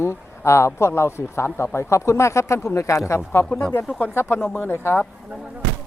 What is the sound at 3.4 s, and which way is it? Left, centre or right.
Speech, left.